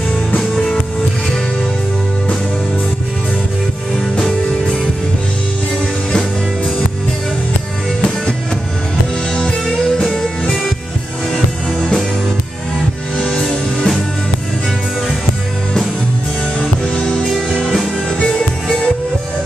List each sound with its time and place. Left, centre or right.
0.4 s music: centre
9.3 s music: centre
13.2 s music: centre
16.5 s music: left
18.2 s music: centre